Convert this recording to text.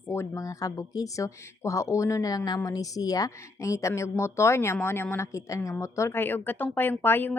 Food, mga kabukid. So kuhauno na lang namo ni siya. Nangita mi og motor niya, mao ni among nakita nga motor kay og katong payong-payong.